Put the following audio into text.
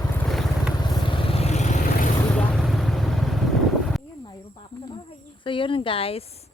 Diba? Ayan, mayroon pa ako sa bahay. So yun guys.